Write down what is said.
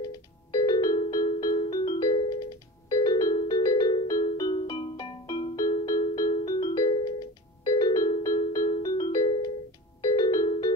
(no speech)